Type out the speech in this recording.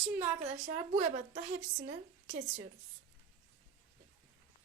Şimdi arkadaşlar bu ebatta hepsini kesiyoruz.